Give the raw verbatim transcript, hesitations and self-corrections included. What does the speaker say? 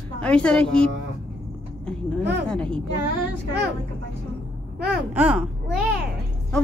Or is that a hippo? I know, that's not a hippo. Yeah, that's kind of like a bison. Mom. Oh. Where?